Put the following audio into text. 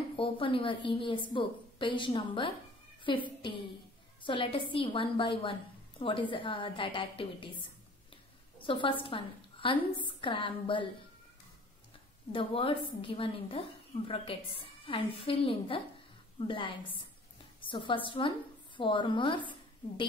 Open your EVS book, page number 50. So let us see one by one what is that activities. So first one, unscramble the words given in the brackets and fill in the blanks. So first one, farmers.